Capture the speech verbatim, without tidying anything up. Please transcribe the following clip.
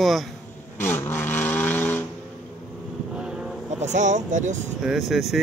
Ha pasado, varios. Sí, sí, sí.